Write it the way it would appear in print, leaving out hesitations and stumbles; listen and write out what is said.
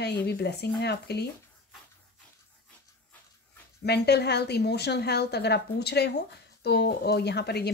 है, ये भी ब्लेसिंग है आपके लिए। Mental health, emotional health अगर आप पूछ रहे हो तो यहाँ पर ये।